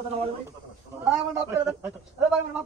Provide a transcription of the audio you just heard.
ভাই, আমার মাফ করে দেন। ভাই, আমার মাফ।